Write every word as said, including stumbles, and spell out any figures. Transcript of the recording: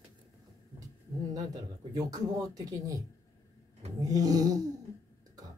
なんだろうな、欲望的に、ウィーンとか。